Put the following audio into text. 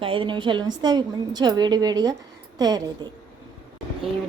5 నిమిషాలు ఉంచితే అవి మంచిగా వేడి వేడిగా తయారవుతాయి. ఈ.